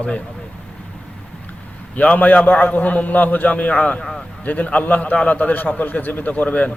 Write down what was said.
হবে। ইয়াউমা ইয়াবআসুহুমুল্লাহু জামিআ, যেদিন আল্লাহ তাআলা তাদের সকলকে জীবিত করবেন।